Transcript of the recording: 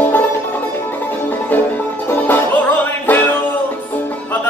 The rolling hills of the